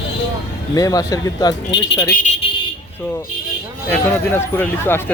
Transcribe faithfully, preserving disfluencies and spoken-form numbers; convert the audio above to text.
মে মাসের কিন্তু আজ উনিশ তারিখ, তো এখনও দিনাজপুরের লিচু আসতে।